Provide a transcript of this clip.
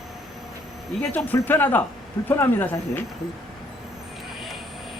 이게 좀 불편하다. 불편합니다, 사실.